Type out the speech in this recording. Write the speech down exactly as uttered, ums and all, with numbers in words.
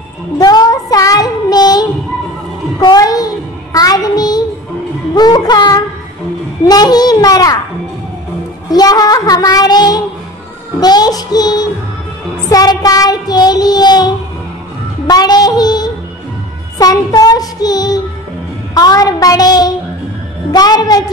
दो साल में कोई आदमी भूखा नहीं मरा। यह हमारे देश की सरकार के लिए बड़े ही संतोष की और बड़े गर्व।